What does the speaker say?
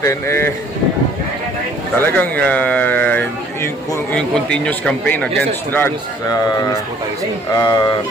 Eh, talagang yung continuous campaign against drugs. Continuous po tayo, sir.